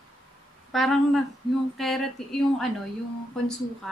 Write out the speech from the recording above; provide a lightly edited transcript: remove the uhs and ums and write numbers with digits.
Parang yung keratin, yung ano, yung konsuka.